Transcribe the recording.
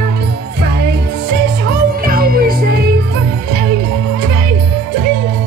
5, 6, ho nou eens even. 1, 2, 3.